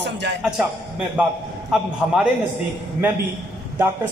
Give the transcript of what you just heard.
समझाए। अच्छा, मैं बात अब हमारे नज़दीक, मैं भी डॉक्टर।